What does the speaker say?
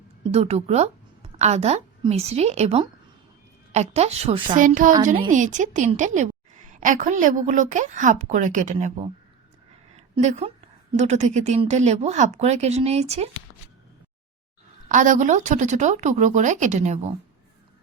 দু টুকরো আদা, মিশ্রি এবং একটা শসা। সেন্ট হওয়ার জন্য নিয়েছি তিনটে লেবু। এখন লেবুগুলোকে হাফ করে কেটে নেব। দেখুন, দুটো থেকে তিনটে লেবু হাফ করে কেটে নিয়েছি। আদাগুলো ছোট ছোট টুকরো করে কেটে নেব।